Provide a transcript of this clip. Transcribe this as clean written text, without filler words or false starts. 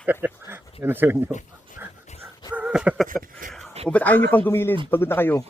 Yan ang inyo. O ba't ayaw niyo pang gumilid? Pagod na kayo.